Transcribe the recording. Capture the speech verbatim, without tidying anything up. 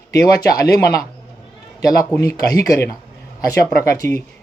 देवाच्या आले मना, त्याला कोणी काही करेना, अशा प्रकारची.